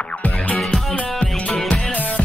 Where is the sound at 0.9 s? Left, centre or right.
Left.